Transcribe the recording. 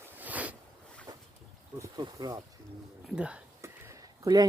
По 100 крат. Да. Колян.